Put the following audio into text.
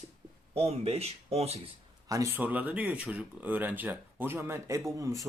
15, 18. Hani sorularda diyor ya çocuk öğrenciler. Hocam ben EBOB'umu.